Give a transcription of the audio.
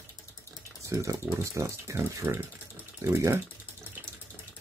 See if that water starts to come through. There we go.